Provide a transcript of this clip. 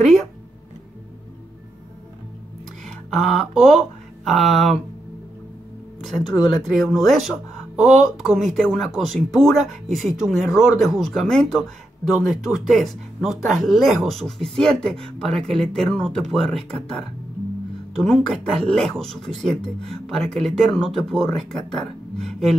O centro de idolatría, uno de esos, o comiste una cosa impura, hiciste un error de juzgamento, donde tú estés, no estás lejos suficiente para que el Eterno no te pueda rescatar. Tú nunca estás lejos suficiente para que el Eterno no te pueda rescatar. El